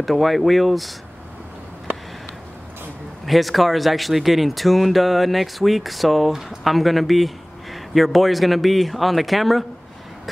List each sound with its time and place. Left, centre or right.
0.0 s speech: centre
3.3 s speech: centre